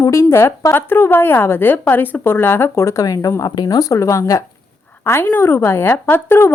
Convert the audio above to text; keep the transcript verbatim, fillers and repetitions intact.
முடிந்த பத்து ரூபாயாவது பரிசு பொருளாக கொடுக்க வேண்டும் அப்படின்னு சொல்லுவாங்க. ஐநூறு ரூபாயை பத்து ரூபாய்.